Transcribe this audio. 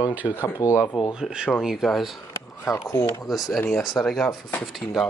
Going to a couple levels, showing you guys how cool this NES that I got for $15.